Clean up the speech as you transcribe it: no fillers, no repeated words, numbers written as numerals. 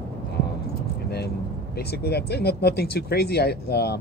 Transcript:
And then basically that's it. Nothing too crazy. I